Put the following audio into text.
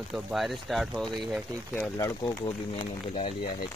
तो बारिश स्टार्ट हो गई है, ठीक है, और लड़कों को भी मैंने बुला लिया है।